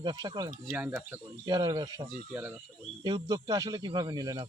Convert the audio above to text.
ব্যবসা করেন? জি, আমি ব্যবসা করি। পেয়ারার ব্যবসা? জি, পেয়ারা ব্যবসা করি। এই উদ্যোগটা আসলে কিভাবে নিলেন আপনি?